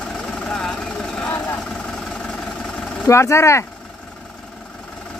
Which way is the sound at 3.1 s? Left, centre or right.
Left.